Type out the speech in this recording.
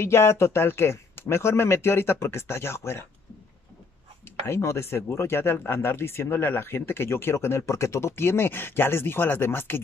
Y ya, total que mejor me metí ahorita porque está allá afuera. Ay, no, de seguro ya de andar diciéndole a la gente que yo quiero con él, porque todo tiene. Ya les dijo a las demás que